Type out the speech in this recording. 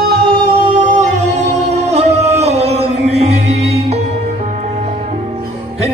Me.